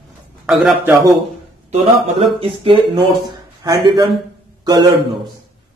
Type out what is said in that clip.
अगर आप चाहो तो ना मतलब इसके notes, hand written coloured notes.